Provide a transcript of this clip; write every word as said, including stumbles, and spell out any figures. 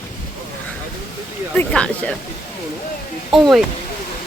ഇത് കാണിച്ചു തരാം. ഓ my.